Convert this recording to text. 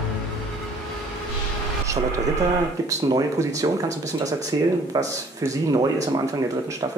Charlotte Ritter, gibt es eine neue Position? Kannst du ein bisschen was erzählen, was für sie neu ist am Anfang der dritten Staffel?